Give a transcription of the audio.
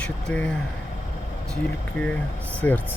Бачити тільки серце.